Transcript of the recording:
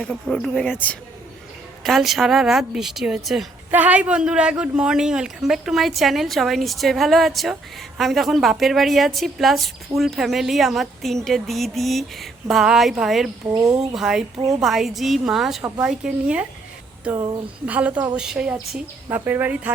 দেখো পুরো ডুবে গেছে। কাল সারা রাত বৃষ্টি হয়েছে। তা হাই বন্ধুরা, good morning, welcome back to my channel. সবাই নিশ্চয়ই ভালো আছো। আমি তখন বাপের বাড়ি আছি, plus full family, আমার তিনটে দিদি, ভাই, ভাইয়ের বউ, ভাইপো, ভাইজি, মা, সবাইকে নিয়ে। তো ভালো তো অবশ্যই আছি, বাপের বাড়ি।